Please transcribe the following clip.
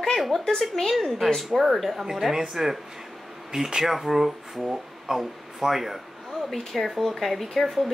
Okay, what does it mean, this word, amore? It means be careful for a fire. Oh, be careful, ok, be careful.